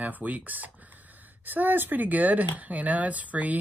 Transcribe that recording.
Weeks. So that's pretty good. You know, it's free.